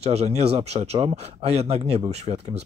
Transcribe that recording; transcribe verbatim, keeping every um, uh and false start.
Że nie zaprzeczą, a jednak nie był świadkiem.